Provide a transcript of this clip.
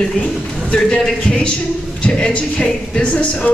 Their dedication to educate business owners.